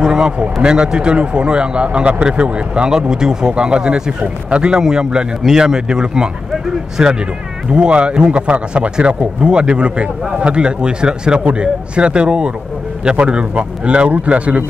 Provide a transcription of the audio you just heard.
Gouvernement fo, n bɛ n ka tutelle fo, n'o y'an ka préfet ye, k'an ka dugutigiw fo, k'an ka jeunesse fo. Hakilina mun y'an bila nin, n'i y'a mɛn développement, sira de don. Dugu ka dun ka fa ka sabati, sira ko, dugu ka développer, hakili la o ye sirako de ye. Sira tɛ yɔrɔ o yɔrɔ, il n'y a pas de développement. La route là, c'est le